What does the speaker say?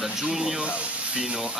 Da giugno fino